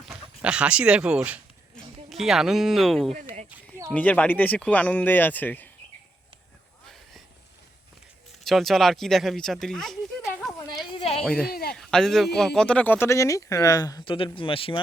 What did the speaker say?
হাসি দেখো ওর, কি আনন্দ, নিজের বাড়িতে এসে খুব আনন্দে আছে। চল চল, আর কি দেখাবি তাড়াতাড়ি। ওই দেখ, আচ্ছা তো কতটা কতটা জানি তোদের সীমা।